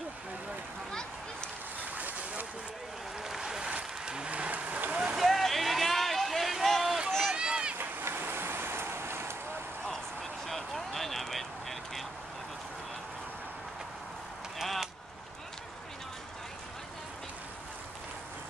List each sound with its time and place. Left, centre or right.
2.0 s a sound: right
3.3 s boat: centre
3.7 s vehicle: centre
5.1 s vehicle: centre
7.1 s run: centre
7.3 s a sound: centre
7.7 s cat: right
10.4 s vehicle: centre
14.6 s a sound: centre